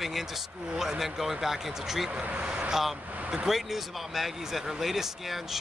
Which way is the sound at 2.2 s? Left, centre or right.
Right.